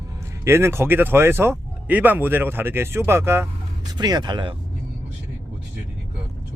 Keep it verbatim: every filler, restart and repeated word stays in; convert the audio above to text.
얘는 거기다 더해서 일반 모델하고 다르게 쇼바가 스프링이랑 달라요. 힘 확실히 뭐 디젤이니까.